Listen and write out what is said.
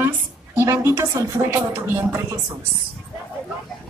Y bendito es el fruto de tu vientre, Jesús.